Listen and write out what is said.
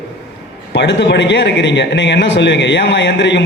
படுத்த படுக்கையா இருக்கிறீங்க, நீங்க என்ன சொல்லுவீங்க? ஏம்மா எந்திரிக்க?